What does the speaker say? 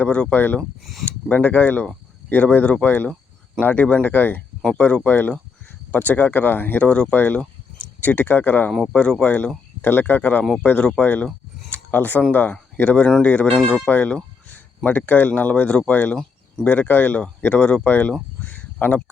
20 రూపాయలు, బెండకాయలు 25 రూపాయలు, నాటి బెండకాయ 30 రూపాయలు, పచ్చకాకర 20 రూపాయలు, చిటికాకర 30 రూపాయలు, తెల్లకాకర 35 రూపాయలు, అలసంద 20 నుండి 22 రూపాయలు, మటికాయలు 45 రూపాయలు, బీరకాయలు 20 రూపాయలు, అనప.